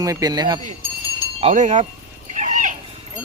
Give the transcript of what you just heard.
ไม่เป็นเลยครับ เอาเลยครับ